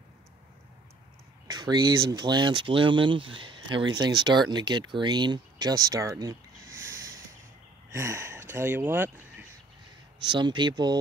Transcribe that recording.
Trees and plants blooming. Everything's starting to get green. Just starting. Tell you what, some people